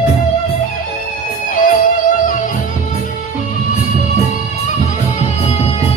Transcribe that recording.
(no speech)